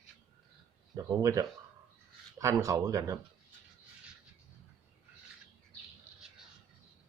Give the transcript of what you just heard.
เดี๋ยวผมก็จะ พันเขาคือกันครับ